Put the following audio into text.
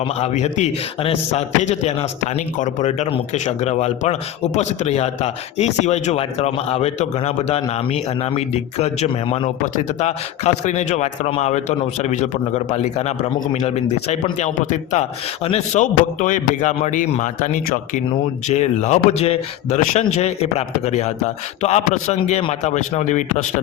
આવી હતી અને સાથે જ ત્યાંના સ્થાનિક કોર્પોરેટર મુકેશ અગ્રવાલ પણ ઉપસ્થિત રહ્યા હતા. એ સિવાય જો વાત કરવામાં આવે તો ઘણા બધા નામી અનામી દિગ્ગજ મહેમાનો ઉપસ્થિત હતા. ખાસ કરીને જો વાત કરવામાં આવે તો નવસારી વિજલપુર નગરપાલિકાના પ્રમુખ મિનલબેન દેસાઈ પણ ત્યાં ઉપસ્થિત હતા અને સૌ ભક્તોએ ભેગા મળી માતાની ચોકીનું જે લાભ, જે દર્શન છે એ પ્રાપ્ત કર્યા હતા. તો આ પ્રસંગે માતા વૈષ્ણવદેવી ટ્રસ્ટ.